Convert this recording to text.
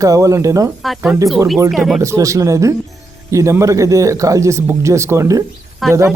కావాలంటేనో 24 gold tomato special అనేది ఈ నెంబర్కి అయితే కాల్ చేసి బుక్ చేసుకోండి. దాదాపు.